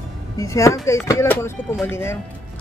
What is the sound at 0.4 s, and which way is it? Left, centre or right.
Speech, centre.